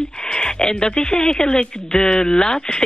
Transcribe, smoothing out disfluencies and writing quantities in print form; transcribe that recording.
En dat is eigenlijk de laatste